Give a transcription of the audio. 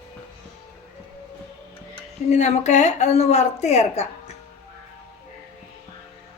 ഇനി നമുക്ക് അതൊന്ന് വറുത്ത് ചേർക്കാം.